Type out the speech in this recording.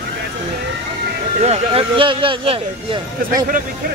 Yeah. Because we could have.